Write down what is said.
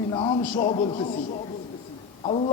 নাম সহ বলতেছি। আল্লাহ।